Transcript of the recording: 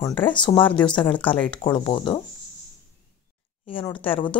ಸುಮಾರು ದಿವಸಗಳ ಕಾಲ ಇಟ್ಕೊಳ್ಬೋದು. ಈಗ ನೋಡ್ತಾ ಇರ್ಬೋದು.